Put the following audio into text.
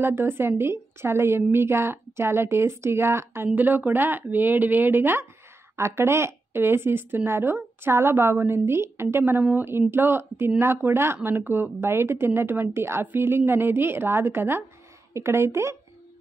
దోశ అండి, చాలా ఎమ్మీగా చాలా టేస్టీగా, అందులో కూడా వేడి వేడిగా అక్కడే వేసి ఇస్తున్నారు. చాలా బాగుంది. అంటే మనము ఇంట్లో తిన్నా కూడా మనకు బయట తిన్నటువంటి ఆ ఫీలింగ్ అనేది రాదు కదా. ఇక్కడైతే.